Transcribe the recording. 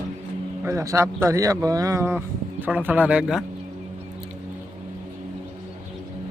બધા સાફ તો રહ્યા, પણ થોડા થોડા રહેગા.